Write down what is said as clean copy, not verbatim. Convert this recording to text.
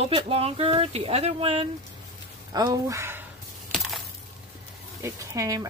Little bit longer. The other one, oh, it came